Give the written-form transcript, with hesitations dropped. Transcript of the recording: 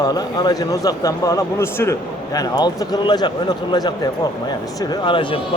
Bağla, aracını uzaktan bağla, bunu sürü. Yani altı kırılacak, önü kırılacak diye korkma. Yani sürü, aracı.